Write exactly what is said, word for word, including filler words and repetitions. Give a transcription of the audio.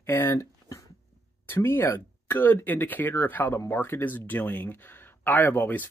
And to me, a good indicator of how the market is doing, I have always